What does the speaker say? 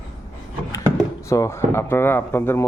So আপনারা আপনাদের।